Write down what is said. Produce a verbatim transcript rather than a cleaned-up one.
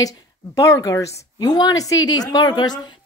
Burgers. You want to see these burgers?